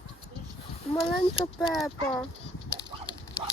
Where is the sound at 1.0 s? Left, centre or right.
Left.